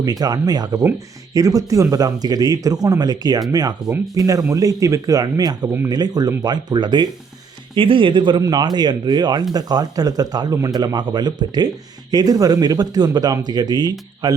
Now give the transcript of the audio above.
மிக அண்மையாகவும், 29ஆம் தேதி திருகோணமலைக்கு அண்மையாகவும், பின்னர் முல்லைத்தீவுக்கு அண்மையாகவும் நிலை கொள்ளும் வாய்ப்புள்ளது. இது எதிர்வரும் நாளை அன்று ஆழ்ந்த காற்றழுத்த தாழ்வு மண்டலமாக வலுப்பெற்று எதிர்வரும் 29ஆம் தேதி.